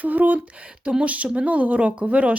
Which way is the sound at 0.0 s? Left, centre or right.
Right.